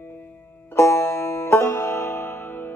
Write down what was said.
(no speech)